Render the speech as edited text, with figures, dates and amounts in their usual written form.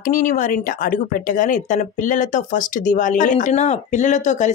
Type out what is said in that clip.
అక్కినేని వారింట అడుగు పెట్టగానే తన పిల్లలతో ఫస్ట్ దివాళీ ఇంటిన పిల్లలతో కలిసి.